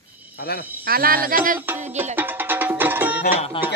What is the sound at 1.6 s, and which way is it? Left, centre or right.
Music, right.